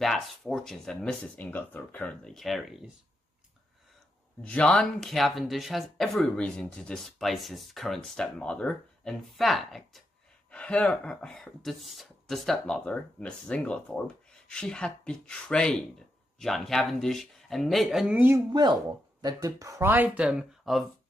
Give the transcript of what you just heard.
Vast fortunes that Mrs. Inglethorpe currently carries. John Cavendish has every reason to despise his current stepmother. In fact, the stepmother, Mrs. Inglethorpe, she had betrayed John Cavendish and made a new will that deprived him of